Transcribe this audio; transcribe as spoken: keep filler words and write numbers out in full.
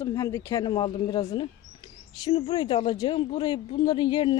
Hem de kendim aldım birazını. Şimdi burayı da alacağım. Burayı bunların yerine.